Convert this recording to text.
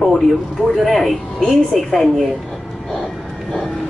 Podium Boerderij. Music venue.